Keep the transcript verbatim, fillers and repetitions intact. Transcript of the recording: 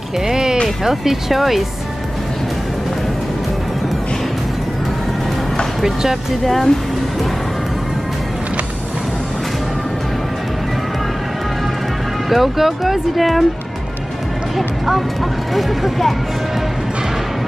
Okay, healthy choice. Good job, Zidane. Go, go, go, Zidane. Okay, um, uh, where's the baguette?